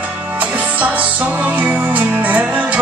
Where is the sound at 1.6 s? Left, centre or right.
Right.